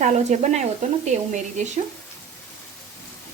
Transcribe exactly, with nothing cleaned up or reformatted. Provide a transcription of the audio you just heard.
મસાલો જે બનાવ્યો હતો ને તે ઉમેરી દઈશું.